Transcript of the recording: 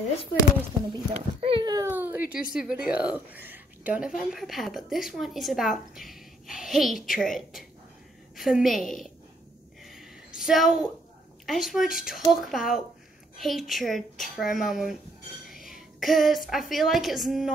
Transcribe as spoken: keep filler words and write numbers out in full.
This video is going to be the really juicy video. I don't know if I'm prepared, but this one is about hatred for me. So I just wanted to talk about hatred for a moment because I feel like it's not.